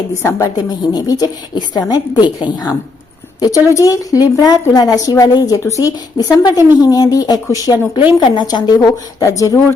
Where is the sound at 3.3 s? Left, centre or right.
Left.